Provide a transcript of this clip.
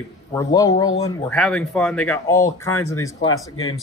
We're low rolling, we're having fun. They got all kinds of these classic games.